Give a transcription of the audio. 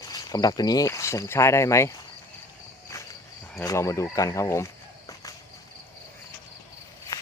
กับดักตัวนี้ฉันใช้ได้ไหม เดี๋ยวเรามาดูกันครับผม